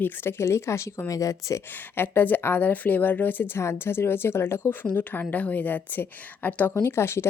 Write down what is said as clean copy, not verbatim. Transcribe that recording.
ভিক্সটা খেলেই কাশি কমে যাচ্ছে। একটা যে আদার ফ্লেভার রয়েছে, ঝাঁঝ ঝাঁঝ রয়েছে, গলাটা খুব সুন্দর ঠান্ডা হয়ে যাচ্ছে আর তখনই কাশিটা।